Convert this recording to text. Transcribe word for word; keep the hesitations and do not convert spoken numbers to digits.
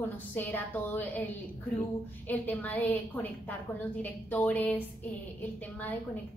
Conocer a todo el crew, el tema de conectar con los directores, eh, el tema de conectar.